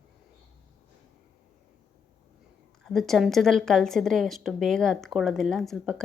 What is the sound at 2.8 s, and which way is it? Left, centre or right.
Speech, centre.